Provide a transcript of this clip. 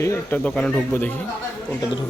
একটা দোকানে ঢুকবো, দেখি কোনটাতে ঢুকবো।